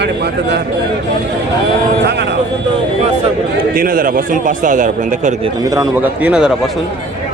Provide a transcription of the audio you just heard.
5,500 सांगा ना. 3,000पासून 5-6 हजारापर्यंत खरेदी. तर मित्रांनो बघा, 3,000पासून.